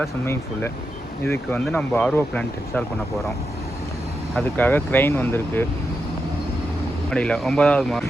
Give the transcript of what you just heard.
Swimming pool இதுக்கு வந்து நம்ம RO plant install பண்ண போகிறோம். அதுக்காக க்ரைன் வந்திருக்கு. மாடியில் 9வது.